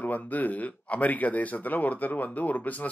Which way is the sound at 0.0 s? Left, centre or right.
Left.